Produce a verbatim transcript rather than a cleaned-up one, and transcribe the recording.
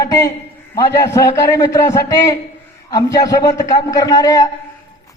माझ्या सहकारी मित्रासाठी, आमच्यासोबत काम करणाऱ्या.